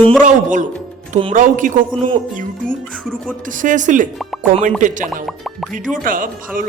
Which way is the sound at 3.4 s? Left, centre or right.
Right.